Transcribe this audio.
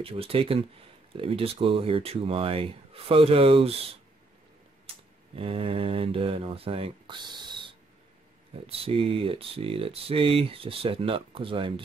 Picture was taken. Let me just go here to my photos. And no thanks. Let's see, let's see, let's see. Just setting up because I'm